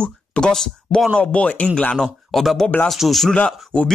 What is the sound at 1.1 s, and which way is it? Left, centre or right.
Speech, left.